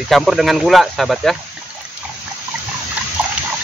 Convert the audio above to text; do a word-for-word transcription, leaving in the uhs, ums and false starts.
Dicampur dengan gula sahabat ya.